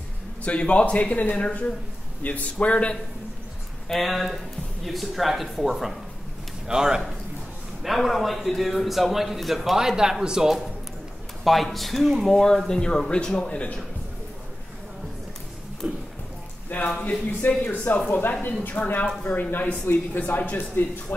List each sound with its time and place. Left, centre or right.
0.4 s a man's voice: left
3.9 s a man's voice: centre
7.8 s a man's voice: centre
11.4 s a man's voice: centre; by 13.7 s left
15.8 s speech: right
16.7 s speech: left
20.8 s speech: left